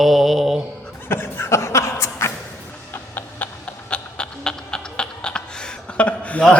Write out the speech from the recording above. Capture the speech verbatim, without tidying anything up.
야.